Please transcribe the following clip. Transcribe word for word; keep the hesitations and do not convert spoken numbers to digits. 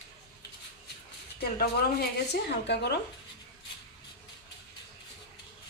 তেলটা গরম হয়ে গেছে, হালকা গরম।